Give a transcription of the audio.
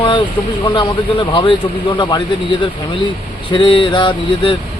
24 ঘন্টা আমাদের জন্য ভাবে, 24 ঘন্টা বাড়িতে নিজেদের ফ্যামিলি ছেড়ে এরা নিজেদের।